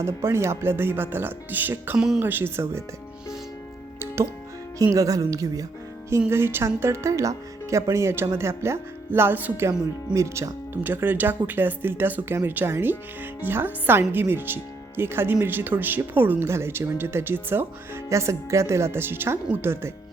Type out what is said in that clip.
पण या आपल्या दहीभाताला अतिशय खमंग अशी चव येते. तो हिंग घालून घेऊया. हिंग ही छान तडतडला की आपण याच्यामध्ये आपल्या लाल सुक्या मिरच्या, तुमच्याकडे ज्या कुठल्या असतील त्या सुक्या मिरच्या आणि ह्या सांडगी मिरची, एखादी मिरची थोडीशी फोडून घालायची, म्हणजे त्याची चव या सगळ्या तेलात अशी छान उतरते.